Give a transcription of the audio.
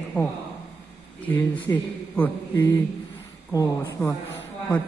苦，真实不虚，故说佛。